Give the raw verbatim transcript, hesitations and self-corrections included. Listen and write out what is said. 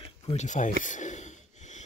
forty-five.